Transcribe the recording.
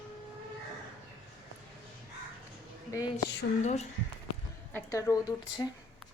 বেশ সুন্দর একটা রোদ উঠছে।